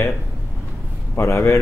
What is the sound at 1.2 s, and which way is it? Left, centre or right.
Speech, left.